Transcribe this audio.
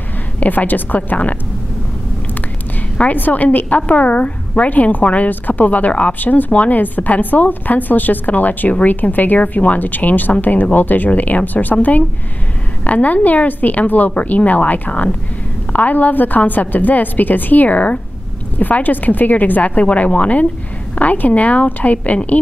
if I just clicked on it. All right, so in the upper right-hand corner, there's a couple of other options. One is the pencil. The pencil is just going to let you reconfigure if you wanted to change something, the voltage or the amps or something. And then there's the envelope or email icon. I love the concept of this because here, if I just configured exactly what I wanted, I can now type an